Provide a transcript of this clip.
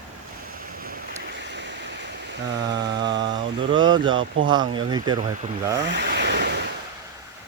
아, 오늘은 저 포항 영일대로 갈 겁니다.